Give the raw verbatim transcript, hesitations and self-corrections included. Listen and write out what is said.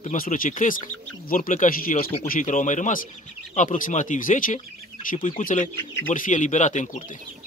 Pe măsură ce cresc, vor pleca și ceilalți cocoșei care au mai rămas, aproximativ zece, și puicuțele vor fi eliberate în curte.